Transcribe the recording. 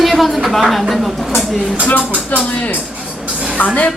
해봤는데 마음에 안 들면 어떡하지? 그런 걱정을 안.